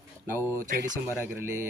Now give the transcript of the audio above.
ನಾವು ಚೈ ಡಿಸೆಂಬರ್ ಆಗಿರಲಿ.